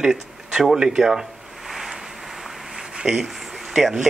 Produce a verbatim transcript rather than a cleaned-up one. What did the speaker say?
Tåliga i den.